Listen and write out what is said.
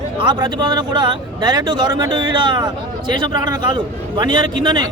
ఆ ప్రతిపాదన కూడా డైరెక్ట్ గవర్నమెంట్ ఈడ చేసిన ప్రకటన కాదు, 1 ఇయర్ కిందనే.